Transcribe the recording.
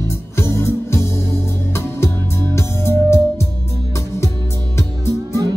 (no speech)